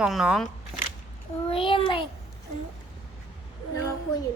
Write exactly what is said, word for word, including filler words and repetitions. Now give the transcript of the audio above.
มองน้อง อุ้ยไม่ น้องคุณอยู่